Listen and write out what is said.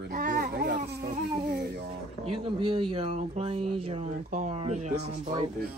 They got the stuff you can build your own car. You can build your own planes, your own cars, your own boats.